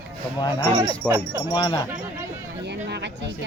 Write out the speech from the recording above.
Kamuha na. Team Spoiled. Kamuha na. Ayan mga kachika.